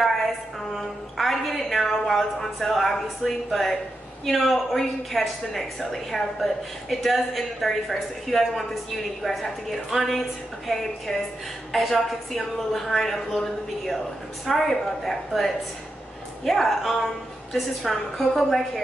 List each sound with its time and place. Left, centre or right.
0.7 s a woman's voice: centre
16.4 s a woman's voice: centre